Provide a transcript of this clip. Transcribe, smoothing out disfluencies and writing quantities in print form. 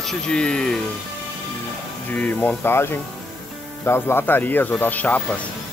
De montagem das latarias ou das chapas.